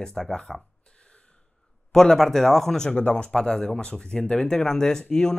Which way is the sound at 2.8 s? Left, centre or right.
Left.